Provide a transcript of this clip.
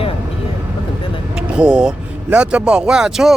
ไอ้เหี้ยมันตื่นเต้นเลย โห แล้วจะบอกว่าโช